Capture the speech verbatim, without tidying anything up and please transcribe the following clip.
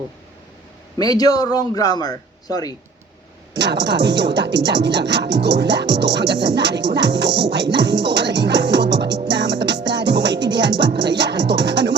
Medyo wrong grammar. Sorry. Napakabiyo, dating lagi lang happy go lucky to. Hanggang sa nanay ko natin ko buhay na hinto. Naging rock and roll, mabait na matamis na. Di mo maintindihan ba't naiyakan to? Ano?